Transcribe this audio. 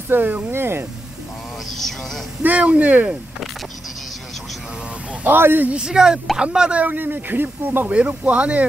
있어요, 형님. 아, 이 시간에? 네, 형님. 이 늦은 시간에 정신 나가고. 아, 이 시간 밤마다 형님이 그립고 막 외롭고 하네요.